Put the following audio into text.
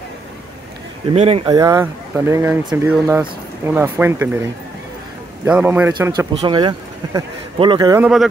Y miren, allá también han encendido una fuente, miren. Ya nos vamos a ir a echar un chapuzón allá. Por lo que veo, nos va de